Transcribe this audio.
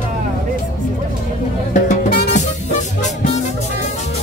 (no speech)